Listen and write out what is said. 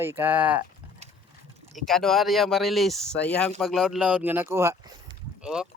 Ikaduha niya ma-release sa iyang paglaod-laod nga nakuha. Oh.